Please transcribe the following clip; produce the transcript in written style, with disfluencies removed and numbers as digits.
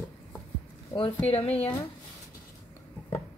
और फिर हमें यहाँ।